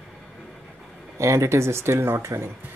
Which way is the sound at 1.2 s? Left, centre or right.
Right.